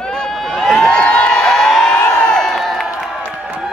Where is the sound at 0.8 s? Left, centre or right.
Centre.